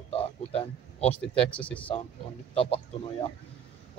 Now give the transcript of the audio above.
Kuten Austin Texasissa on nyt tapahtunut ja